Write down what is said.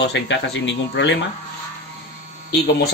Se encaja sin ningún problema. Y como